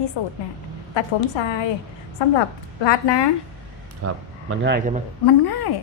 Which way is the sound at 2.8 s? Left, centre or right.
Left.